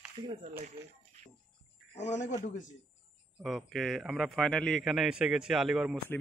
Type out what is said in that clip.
Signature লাগবে। আমি অনেকবার ঢুকেছি। ওকে, আমরা ফাইনালি এখানে এসে গেছি আলিগড় মুসলিম।